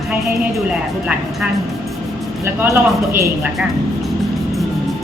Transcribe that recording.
ให้ดูแลบุตรหลานของท่าน แล้วก็ระวังตัวเองละกัน